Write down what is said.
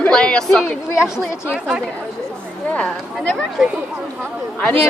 Playing a soccer. We actually achieved something out of this. Yeah. I never actually thought this would happen. I didn't.